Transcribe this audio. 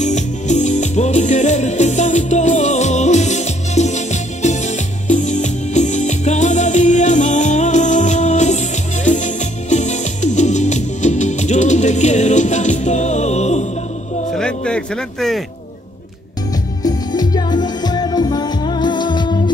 Por quererte tanto, cada día más. Yo te quiero tanto. Excelente, excelente. Ya no puedo más.